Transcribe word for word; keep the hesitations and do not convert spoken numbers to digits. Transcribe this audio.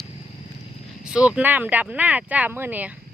สูบน้ำดำหน้าจ้ามื้อนี้